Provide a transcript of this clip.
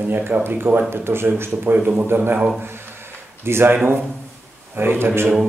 Nejak aplikovať, pretože už to pôjde do moderného dizajnu. Hej, takže